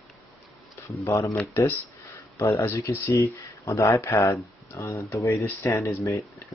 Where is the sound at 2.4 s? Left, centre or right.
Left.